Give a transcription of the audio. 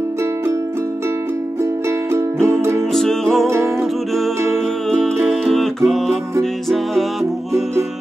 Nous serons tous deux comme des amoureux.